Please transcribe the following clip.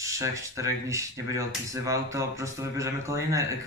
3-4 dni się nie będzie odpisywał, to po prostu wybierzemy kolejne,